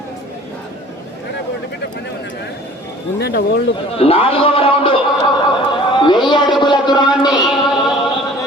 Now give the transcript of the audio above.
ఉందంట ఓల్డ్. నాలుగవ రౌండ్ 1000 అడుగుల దూరాన్ని.